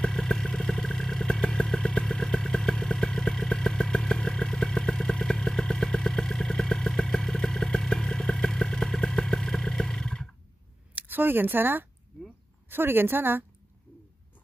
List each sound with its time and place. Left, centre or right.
0.0 s vehicle: centre
11.0 s a woman's voice: right